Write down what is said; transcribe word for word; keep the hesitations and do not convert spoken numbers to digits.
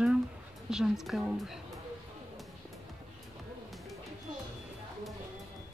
Женская обувь.